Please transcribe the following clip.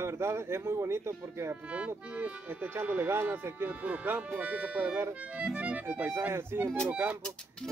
La verdad es muy bonito porque pues, uno aquí está echándole ganas aquí en el puro campo, aquí se puede ver el paisaje así en puro campo.